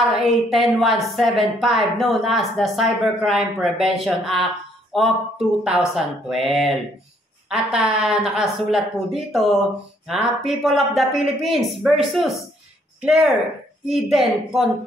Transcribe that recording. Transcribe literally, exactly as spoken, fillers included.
A ten one seven five, known as the Cybercrime Prevention Act of two thousand twelve. At uh, nakasulat po dito, uh, People of the Philippines versus Claire Eden.